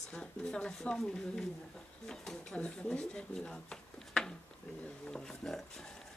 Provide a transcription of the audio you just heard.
Faire la forme avec la pastèque. Là. Il va y avoir.